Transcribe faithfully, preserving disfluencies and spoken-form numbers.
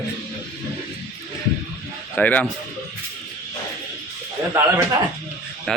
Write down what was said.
Sairam. दादा बेटा.